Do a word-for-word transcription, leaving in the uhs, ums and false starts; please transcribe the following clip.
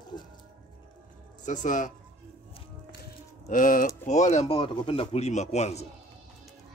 Sasa uh, kwa wale ambao watakopenda kulima kwanza.